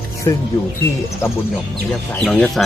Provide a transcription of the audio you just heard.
ซึ่งอยู่ที่ตำบลหยองหนองยะไซ หนองยะไซ